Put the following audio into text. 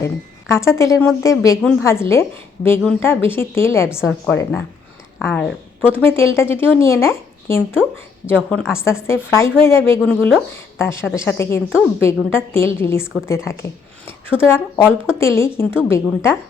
কাঁচা তেলের মধ্যে বেগুন ভাজলে বেগুনটা বেশি তেল অ্যাবজর্ব করে না। আর প্রথমে তেলটা যদিও নিয়ে নেয়, কিন্তু যখন আস্তে আস্তে ফ্রাই হয়ে যায় বেগুনগুলো, তার সাথে সাথে কিন্তু বেগুনটা তেল রিলিজ করতে থাকে। সুতরাং অল্প তেলেই কিন্তু বেগুনটা